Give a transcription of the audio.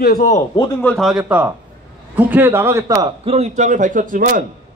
위해서 모든 걸 다 하겠다, 국회에 나가겠다, 그런 입장을 밝혔지만.